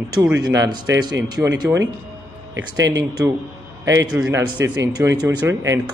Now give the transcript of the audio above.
Two regional states in 2020, extending to eight regional states in 2023 and